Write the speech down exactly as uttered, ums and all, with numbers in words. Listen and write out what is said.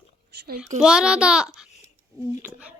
Şöyle Bu arada.